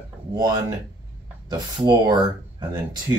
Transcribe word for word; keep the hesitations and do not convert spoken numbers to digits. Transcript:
One, the floor, and then two,